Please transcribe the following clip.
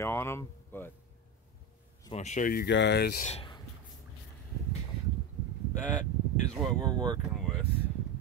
On them, but just want to show you guys that is what we're working with.